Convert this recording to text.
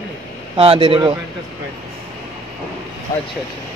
हाँ दे दे वो। अच्छा।